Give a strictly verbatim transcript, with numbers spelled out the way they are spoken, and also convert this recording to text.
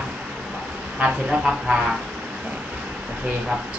ผ่าเสร็จแล้วครับผ่า โอเคครับ